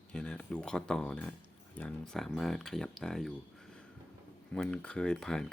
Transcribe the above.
เนี่ยนะดูข้อต่อนะยังสามารถขยับได้อยู่ มันเคยผ่าน